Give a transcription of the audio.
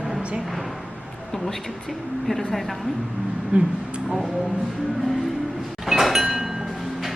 이제? 너 뭐 시켰지? 베르사유 장미? 응. 어.